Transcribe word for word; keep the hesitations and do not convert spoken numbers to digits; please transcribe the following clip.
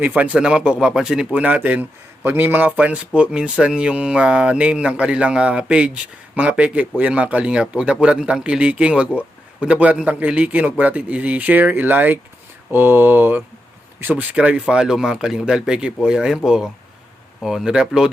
May fans na naman po, kung mapansinin po natin, pag may mga fans po, minsan yung ah, name ng kanilang ah, page, mga peke po yan, mga kalingap. Huwag na po natin tangkilikin, huwag, huwag na po natin tangkilikin, huwag po natin i-share, i-like, o i-subscribe, i-follow, mga kalingap. Dahil peke po yan. Ayan po. O, nire-upload.